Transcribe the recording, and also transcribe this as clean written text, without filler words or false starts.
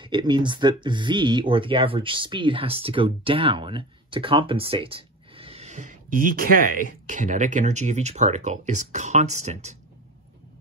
It means that V, or the average speed, has to go down to compensate. EK, kinetic energy of each particle, is constant.